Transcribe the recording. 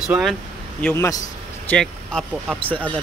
This one you must check up other.